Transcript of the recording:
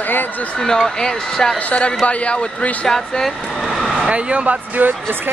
Ant just, you know, Ant shut everybody out with 3 shots in. And you're about to do it. It's